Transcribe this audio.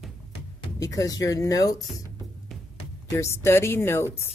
Because your notes, your study notes,